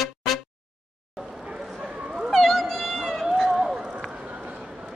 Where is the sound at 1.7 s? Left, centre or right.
Right.